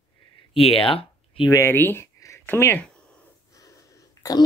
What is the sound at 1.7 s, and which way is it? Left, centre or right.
Speech, left.